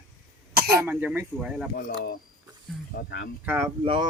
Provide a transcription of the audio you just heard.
ถ้ามันยังไม่สวยเรา ก็รอถาม ครับรอ